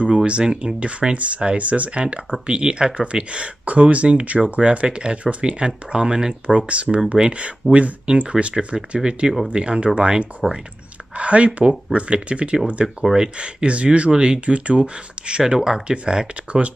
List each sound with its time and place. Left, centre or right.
0.0 s speech: right
6.4 s speech: right
10.4 s speech: centre
11.1 s speech: right